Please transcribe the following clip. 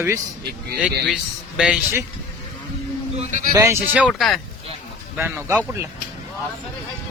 20 21 82 82. शेवट काय? 92. गाव कुठला?